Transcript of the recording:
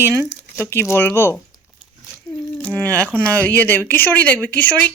তো কি বলবো, এখন ইয়ে দেখবে, কিশোরী দেখবে, কিশোরী।